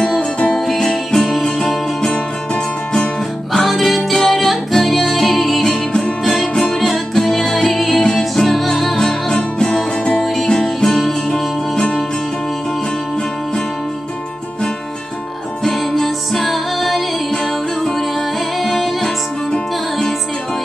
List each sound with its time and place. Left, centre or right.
0.7 s music: centre
3.5 s music: centre
10.2 s music: centre
11.7 s music: left
15.6 s music: centre
18.6 s music: centre